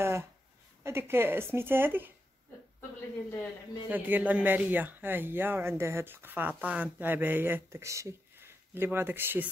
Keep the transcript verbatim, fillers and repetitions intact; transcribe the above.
هذيك سميتها هذه الطبلة ديال العماريه. ديال العماريه ها هي، وعندها هاد القفاطان، العبايات، داكشي اللي بغى داكشي.